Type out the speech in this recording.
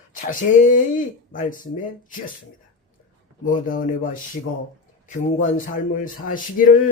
자세히 말씀해 주셨습니다. 모두 은혜 받으시고 견고한 삶을 사시기를.